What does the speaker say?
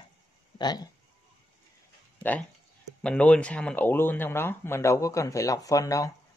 Đấy. Đấy. Mình nuôi làm sao mình ủ luôn trong đó, mình đâu có cần phải lọc phân đâu.